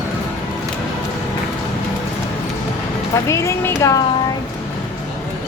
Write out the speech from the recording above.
Pabilin mi guard.